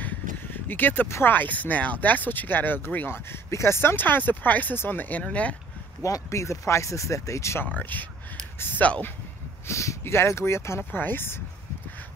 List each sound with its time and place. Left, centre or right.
0.7 s speech: left
3.1 s speech: left
3.9 s speech: left
5.3 s speech: left
6.0 s speech: left
7.7 s speech: left
9.7 s speech: left
10.9 s speech: left